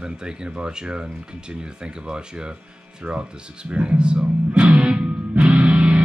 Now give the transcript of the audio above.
Been thinking about you and continue to think about you throughout this experience. So.